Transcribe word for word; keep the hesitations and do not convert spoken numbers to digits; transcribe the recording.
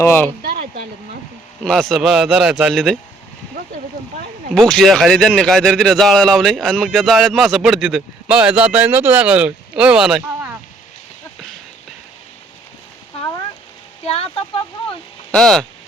वा. धरायचं चालत मासं. मासं बा धरायला चालली ते. बसून बसून पळायचं नाही. बुक्षी खाली त्यांनी काहीतरी तिथे जाळं लावलंय आणि मग त्या जाळ्यात मासं पडती. बघाय जाता नव्हतं जागा होय वानाय. हवा हवा ते आता पकडून. हा.